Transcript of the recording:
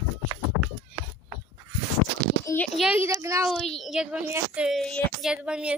Я их догнал, я 2 места.